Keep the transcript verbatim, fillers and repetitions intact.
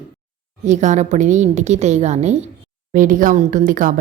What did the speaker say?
ఈ కారపొడిని ఇంటికి తేగానే వేడిగా ఉంటుంది కాబట్టి.